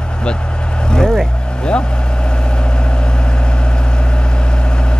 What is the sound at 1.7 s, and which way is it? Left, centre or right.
Vehicle, left.